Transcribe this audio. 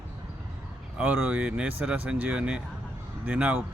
ಅವರು ಈ ನೇಸರ ಸಂಜೀವನಿ ದಿನ.